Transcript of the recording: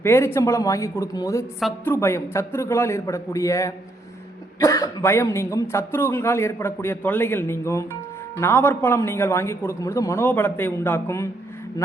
பேரிச்சம்பழம் வாங்கி கொடுக்கும்போது சத்ரு பயம், சத்துருக்களால் ஏற்படக்கூடிய பயம் நீங்கும், சத்ருக்களால் ஏற்படக்கூடிய தொல்லைகள் நீங்கும். நாவற்பழம் நீங்கள் வாங்கி கொடுக்கும் பொழுது மனோபலத்தை உண்டாக்கும்.